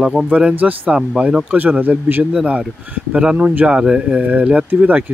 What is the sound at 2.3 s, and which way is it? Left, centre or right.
Speech, centre.